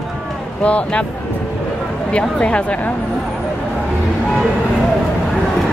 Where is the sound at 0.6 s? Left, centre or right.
Left.